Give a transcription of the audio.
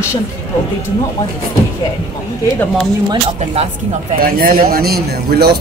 People, they do not want to stay here anymore. Okay, the monument of the last king of Venice. Daniele Manin, we lost.